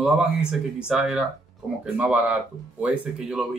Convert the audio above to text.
Nos daban ese que quizás era como que el más barato, o ese que yo lo